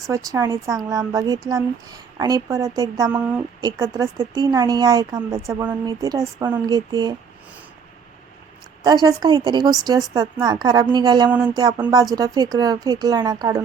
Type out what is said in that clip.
स्वच्छ आणि चांगला आंबा घेतला मी आणि परत एकदा मग एकत्रच ते तीन आणि या एक आंब्याचा बनवून मी ते रस बनवून घेते. तशाच काहीतरी गोष्टी असतात ना, खराब निघाल्या म्हणून ते आपण बाजूला फेकलं ना काढून.